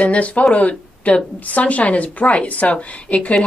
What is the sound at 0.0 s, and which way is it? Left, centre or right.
Speech, left.